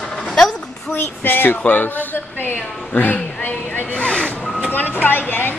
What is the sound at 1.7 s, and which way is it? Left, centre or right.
Speech, left.